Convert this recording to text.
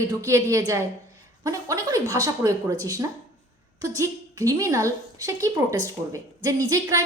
ঢুকিয়ে দিয়ে যায়, মানে অনেক অনেক ভাষা প্রয়োগ করেছিস না? তো যে ক্রিমিনাল সে কি প্রোটেস্ট করবে? যে নিজেই ক্রাইম।